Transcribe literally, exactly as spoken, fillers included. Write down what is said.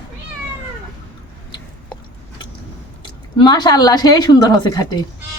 মাশাআল্লাহ, সেই সুন্দর হচ্ছে খাতে।